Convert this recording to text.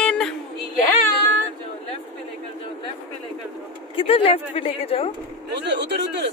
Yeah. Left पे लेकर जाओ, लेफ्ट पे लेकर जाओ। किधर लेफ्ट पे लेके जाओ? उधर उधर उधर।